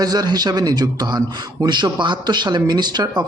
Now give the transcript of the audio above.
হিসাবে নিযুক্ত হন। 1972 সালে মিনিস্টার অফ